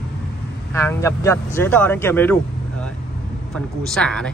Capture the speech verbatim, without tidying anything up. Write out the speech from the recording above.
Hàng nhập Nhật, giấy tờ đăng kiểm đầy đủ. Đấy. Phần củ xả này.